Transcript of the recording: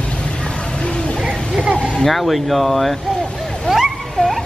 Ngã bình rồi.